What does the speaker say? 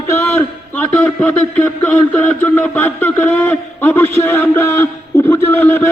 সরকার কঠোর পদক্ষেপ গ্রহণ করার জন্য বাধ্য করে অবশ্যই আমরা উপজেলা লেভেল।